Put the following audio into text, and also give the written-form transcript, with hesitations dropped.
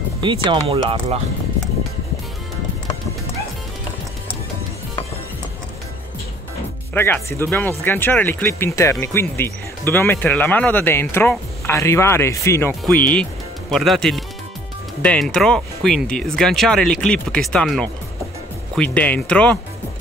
Iniziamo a mollarla. Ragazzi, dobbiamo sganciare le clip interni, quindi dobbiamo mettere la mano da dentro, arrivare fino qui, guardate dentro, quindi sganciare le clip che stanno qui dentro.